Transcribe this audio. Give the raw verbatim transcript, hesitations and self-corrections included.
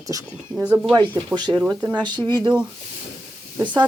Не забувайте поширювати наші відео, писати.